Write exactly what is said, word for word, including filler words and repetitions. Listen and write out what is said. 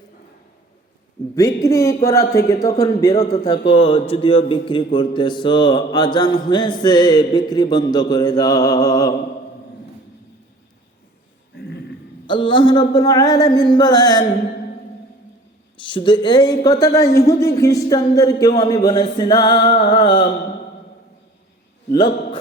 বিক্রি করা থেকে তখন বিরত থাকো। যদিও বিক্রি করতেছ, আজান হয়েছে, বিক্রি বন্ধ করে দাও। আল্লাহ রাব্বুল আলামিন বলেন, শুধু এই কথাটা ইহুদি খ্রিস্টানদেরকেও আমি বলেছিলাম, লক্ষ।